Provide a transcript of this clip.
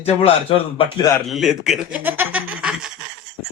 त्याच्यामुळे हर्षवर्धन पाटील हारलेले आहेत का?